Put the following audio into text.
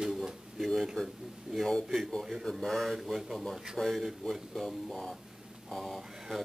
The old people intermarried with them or traded with them or had.